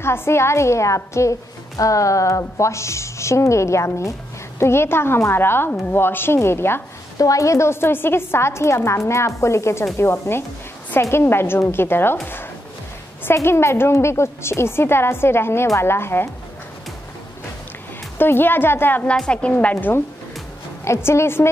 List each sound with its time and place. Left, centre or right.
0.0 s a woman's voice: left
7.2 s a woman's voice: left
13.2 s a woman's voice: left
18.1 s speech: left
19.0 s a woman's voice: centre
20.8 s a woman's voice: left